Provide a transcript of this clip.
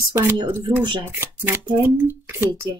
Przesłanie od wróżek na ten tydzień.